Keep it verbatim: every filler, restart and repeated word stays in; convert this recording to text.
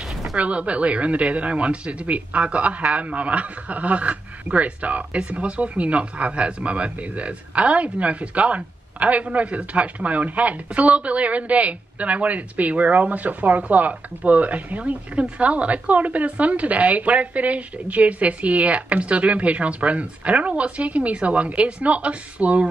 We're a little bit later in the day than I wanted it to be. I got a hair in my mouth. Great start. It's impossible for me not to have hairs in my mouth these days. I don't even know if it's gone. I don't even know if it's attached to my own head. It's a little bit later in the day than I wanted it to be. We're almost at four o'clock, but I feel like you can tell that I caught a bit of sun today. When I finished Jade City, I'm still doing Patreon sprints. I don't know what's taking me so long. It's not a slow